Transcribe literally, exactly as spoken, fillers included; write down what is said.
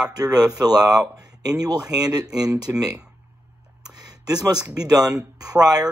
To fill out, and you will hand it in to me. This must be done prior.